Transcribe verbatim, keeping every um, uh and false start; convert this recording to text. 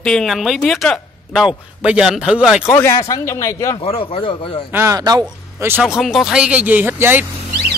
Tiên anh mới biết á. Đâu, bây giờ anh thử coi có ga sẵn trong này chưa? Có rồi, có rồi, có rồi. À, đâu, sao không có thấy cái gì hết vậy?